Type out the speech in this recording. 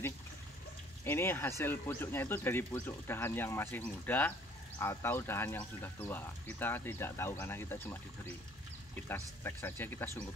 Ini hasil pucuknya itu dari pucuk dahan yang masih muda atau dahan yang sudah tua. Kita tidak tahu karena kita cuma diberi. Kita stek saja, kita sungguh.